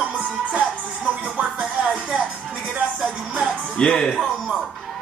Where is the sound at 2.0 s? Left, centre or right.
Centre.